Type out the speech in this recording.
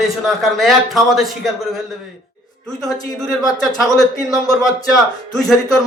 এসো না, কারণ এক থাবাতে শিকার করে ফেল দেবে। তুই তো হচ্ছে ইঁদুরের বাচ্চা, ছাগলের 3 নম্বর বাচ্চা। তুই যদি তোর